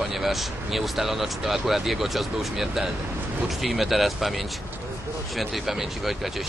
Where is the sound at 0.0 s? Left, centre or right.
Centre.